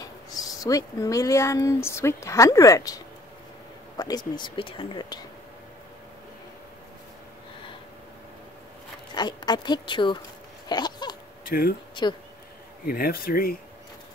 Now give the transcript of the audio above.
Sweet million, sweet hundred. What is mean sweet hundred? I pick two. Two? Two. You can have three.